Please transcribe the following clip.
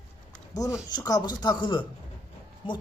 Bunun şu kablosu takılı.